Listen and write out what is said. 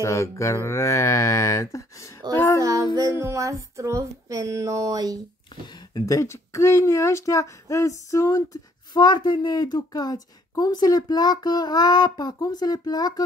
Să cred. O să avem numai strofi pe noi. Deci câinii ăștia sunt foarte needucați. Cum să le placă apa, cum să le placă.